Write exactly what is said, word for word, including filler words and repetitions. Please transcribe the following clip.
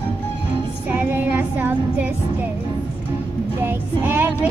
Sending us some distance makes every.